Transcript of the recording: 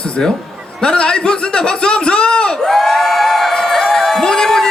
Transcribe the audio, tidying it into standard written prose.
쓰세요? 나는 아이폰 쓴다. 박수 함성! 뭐니 뭐니.